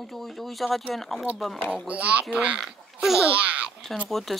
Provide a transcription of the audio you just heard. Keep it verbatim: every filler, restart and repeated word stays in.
Luisa hat hier ein Auer beim Auge, seht ihr? So ein rotes.